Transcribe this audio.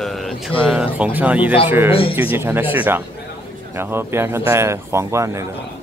穿红上衣的是旧金山的市长，然后边上戴皇冠那个。